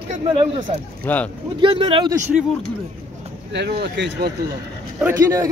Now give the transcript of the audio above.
قد ما نعاود اصاحبي. نعم. وقد ما نعاود الشريف ورد البال. لا راه كاين تبارك الله. راه كاين.